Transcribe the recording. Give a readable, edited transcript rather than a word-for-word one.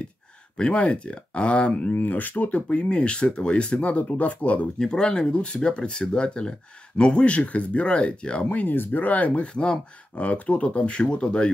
Понимаете? А что ты поимеешь с этого, если надо туда вкладывать? Неправильно ведут себя председатели. Но вы же их избираете, а мы не избираем их, нам кто-то там чего-то дает.